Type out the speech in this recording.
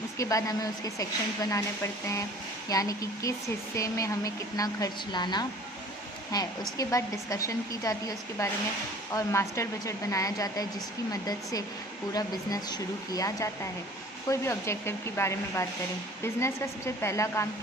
उसके बाद हमें उसके सेक्शंस बनाने पड़ते हैं, यानी कि किस हिस्से में हमें कितना खर्च लाना है। उसके बाद डिस्कशन की जाती है उसके बारे में और मास्टर बजट बनाया जाता है, जिसकी मदद से पूरा बिज़नेस शुरू किया जाता है। कोई भी ऑब्जेक्टिव के बारे में बात करें, बिज़नेस का सबसे पहला काम।